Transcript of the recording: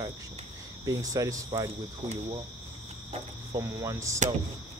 Being satisfied with who you are from oneself.